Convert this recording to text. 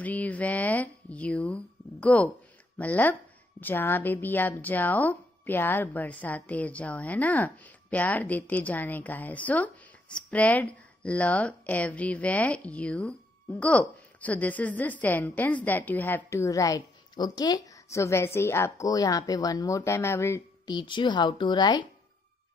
Everywhere you go, मतलब जहाँ पे भी आप जाओ प्यार बरसाते जाओ, है ना, प्यार देते जाने का है। So spread love everywhere you go. So this is the sentence that you have to write. Okay, so वैसे ही आपको यहाँ पे one more time I will teach you how to write.